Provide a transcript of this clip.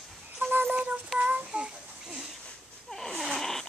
Hello, little brother.